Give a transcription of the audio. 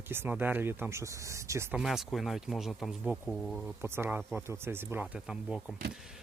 Якісь на дереві, там щось чи стамескою навіть можна там збоку поцарапати, оце зібрати там боком.